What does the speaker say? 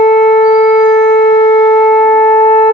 (no speech)